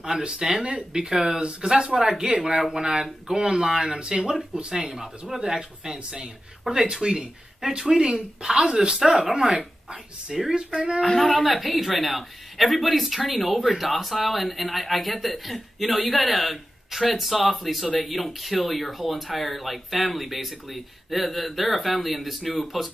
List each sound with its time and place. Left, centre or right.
0.4 s speech: centre
10.5 s speech: right
11.1 s speech: centre